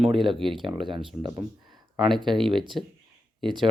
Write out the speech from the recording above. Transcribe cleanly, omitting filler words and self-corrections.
മോഡിയിലൊക്കെ ഇരിക്കാനുള്ള ചാൻസുണ്ട്. അപ്പം അണക്കൈ വെച്ച് ഈ.